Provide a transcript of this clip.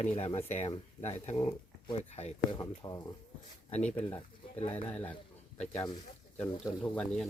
นี่แหละมาแซมได้ทั้งกล้วยไข่กล้วยหอมทอง อันนี้เป็นหลักเป็นรายได้หลักประจำจนทุกวันนี้